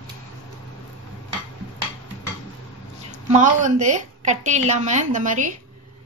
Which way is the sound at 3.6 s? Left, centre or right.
Right.